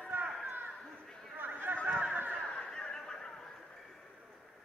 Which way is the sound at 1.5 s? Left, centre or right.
Right.